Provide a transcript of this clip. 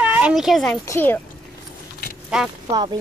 And because I'm cute. That's probably.